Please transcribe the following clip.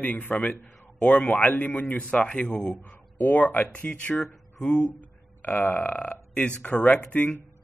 From it, or muallimun yusahihuhu, or a teacher who is correcting.